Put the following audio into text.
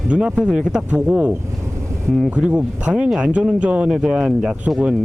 눈앞에서 이렇게 딱 보고, 그리고 당연히 안전운전에 대한 약속은